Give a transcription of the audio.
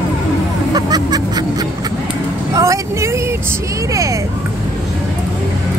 Oh, it knew you cheated.